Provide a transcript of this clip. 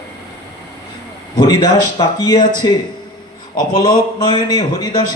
হরিদাস তাকিয়ে আছে অপলক নয়নে। হরিদাস।